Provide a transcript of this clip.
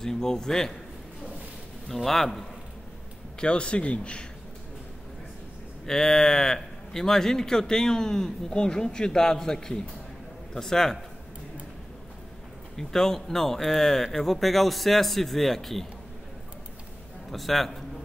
Desenvolver no Lab, que é o seguinte. Imagine que eu tenho um conjunto de dados aqui, tá certo? Então, não, eu vou pegar o CSV aqui, tá certo?